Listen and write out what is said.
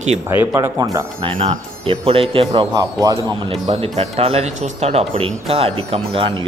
భయపడకుండా నాయనా, ఎప్పుడైతే ప్రభు అపవాది మమ్మల్ని ఇబ్బంది పెట్టాలని చూస్తాడో అప్పుడు ఇంకా అధికంగా నీ